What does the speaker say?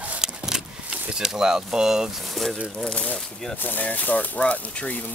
It just allows bugs and lizards and everything else to get up in there and start rotting the tree even